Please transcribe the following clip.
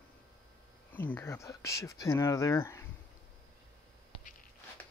You can grab that shift pin out of there.